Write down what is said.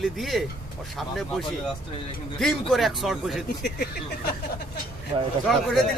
দিয়ে ওর সামনে বসে ডিম করে এক শর্ট বসে দিছে। চড় বসে দিলে।